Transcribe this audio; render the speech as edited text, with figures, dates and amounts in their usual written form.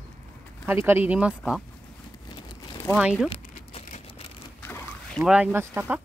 カリカリいりますか？ご飯いる？もらいましたか？